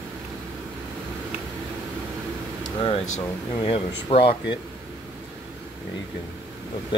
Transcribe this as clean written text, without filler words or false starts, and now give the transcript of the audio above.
Alright, so then we have a sprocket. You can hook